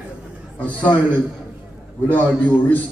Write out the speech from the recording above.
A silent with all due respect.